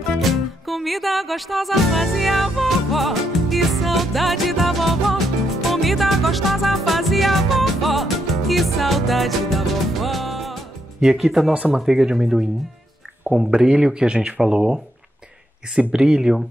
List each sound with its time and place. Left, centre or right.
0.2 s music: centre
11.1 s speech: centre
13.5 s speech: centre
15.9 s speech: centre